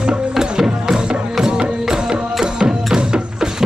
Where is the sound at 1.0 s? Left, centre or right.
Right.